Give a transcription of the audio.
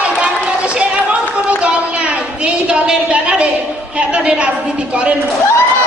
বাংলাদেশে এমন কোন দল নাই যেই দলের ব্যানারে হেতানে রাজনীতি করেন না।